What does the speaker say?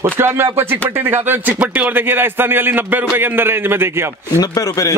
उसके बाद मैं आपको चिकपट्टी दिखाता हूँ, एक चिकपट्टी और देखिए राजस्थानी वाली 90 रुपए के अंदर रेंज में देखिए आप। 90 रुपए रेंज।